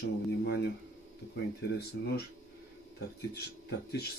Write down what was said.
Вниманию такой интересный нож, тактический.